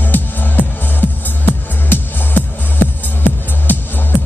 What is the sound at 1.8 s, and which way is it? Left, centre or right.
Music, left.